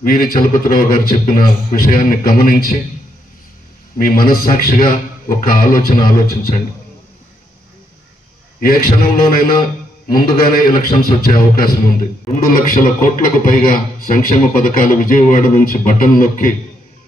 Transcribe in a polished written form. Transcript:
వీరి చలపతిరావు గారు చెప్పిన విషయాన్ని గమనించి మీ మనస్సాక్షిగా ఒక ఆలోచన ఆలోచించండి. ఏ క్షణంలోనైనా ముందుగానే ఎలక్షన్స్ వచ్చే అవకాశం ఉంది. 2 లక్షల కోట్లకు పైగా సంక్షేమ పథకాలు విజయవాడ నుంచి బటన్ నొక్కి